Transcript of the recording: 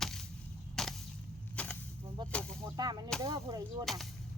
ฝนบ่ตกก็โหดตามันเด้อผู้ใดอยู่น่ะ